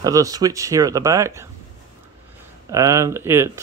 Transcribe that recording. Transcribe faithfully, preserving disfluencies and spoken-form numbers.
Has a switch here at the back, and it